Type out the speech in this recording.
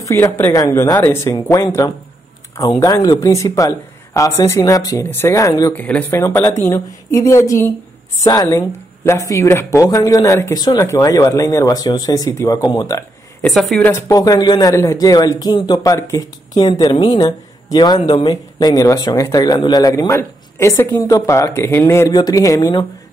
Fibras preganglionares se encuentran a un ganglio principal, hacen sinapsis en ese ganglio, que es el esfenopalatino, y de allí salen las fibras postganglionares, que son las que van a llevar la inervación sensitiva como tal. Esas fibras postganglionares las lleva el quinto par, que es quien termina llevándome la inervación a esta glándula lagrimal. Ese quinto par, que es el nervio trigémino,